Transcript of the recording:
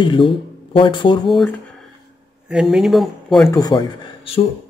Low 0.4 volt and minimum 0.25. So